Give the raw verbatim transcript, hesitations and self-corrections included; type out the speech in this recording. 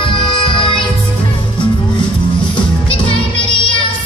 But nobody else.